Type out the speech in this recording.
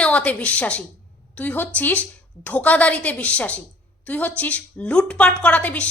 নেওয়াতে বিশ্বাসী, তুই হচ্ছিস ধোকাদারিতে বিশ্বাসী, তুই হচ্ছিস লুটপাট করাতে।